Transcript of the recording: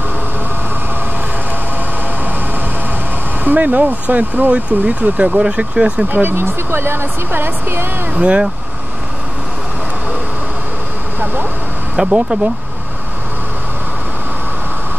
Também não, só entrou 8 litros até agora, achei que tivesse entrado. É que a gente fica olhando assim, parece que é. É. Tá bom? Tá bom, tá bom.